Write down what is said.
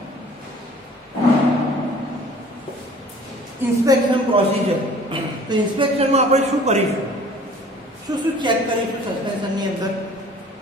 Inspection procedure. તો ઇન્સ્પેક્શનમાં આપણે શું કરીશું, શું શું ચેક કરીશું સસ્પેન્શનની અંદર?